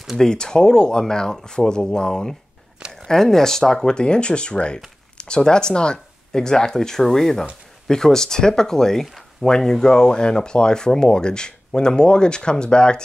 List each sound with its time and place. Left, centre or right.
0.2 s speech: centre